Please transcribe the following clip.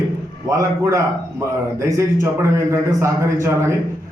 వాళ్ళకు కూడా దయచేసి చెప్పడం ఏంటంటే సహకరించాలని.